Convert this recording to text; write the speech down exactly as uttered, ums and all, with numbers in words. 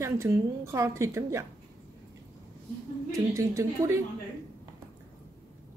Ăn trứng kho thịt lắm chị ạ. Trứng trứng trứng cút đi.